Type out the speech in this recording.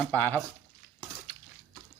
น้ำปลาครับ